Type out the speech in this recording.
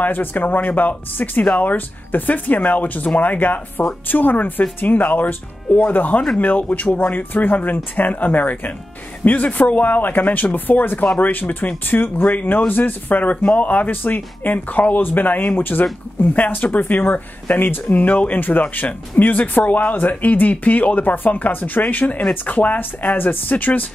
It's going to run you about $60. The 50 ml, which is the one I got, for $215, or the 100 ml, which will run you $310 American. Music for a While, like I mentioned before, is a collaboration between two great noses, Frederic Malle, obviously, and Carlos Benaim, which is a master perfumer that needs no introduction. Music for a While is an EDP, Eau de Parfum concentration, and it's classed as a citrus.